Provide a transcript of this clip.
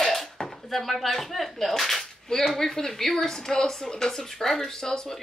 Is that my punishment? No. We got to wait for the viewers to tell us, the subscribers to tell us what.